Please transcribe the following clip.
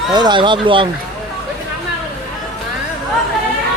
ให้ถ่ายภาพรวม